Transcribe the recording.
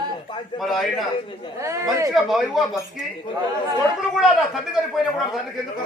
మరి ఆయన మంచిగా బాగుగా బతికి కొడుకులు కూడా నా తండ్రి చనిపోయినా కూడా తండ్రికి ఎందుకు?